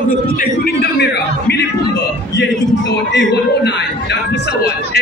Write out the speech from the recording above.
Putih, kuning dan merah milik bomba, iaitu pesawat A109 dan pesawat.